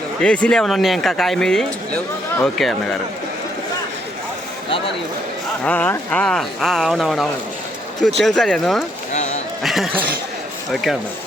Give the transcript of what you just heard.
ఏసీలు ఏమైనా ఉన్నాయా ఇంకా కాయ మీది? ఓకే అన్నగారు. అవునవునవును, తెలుసా నేను. ఓకే అన్న.